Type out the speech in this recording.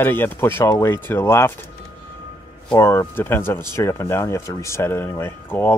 You have to push all the way to the left, or depends if it's straight up and down, you have to reset it anyway. Go all